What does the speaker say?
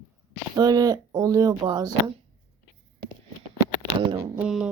Böyle oluyor bazen. Yani bunu.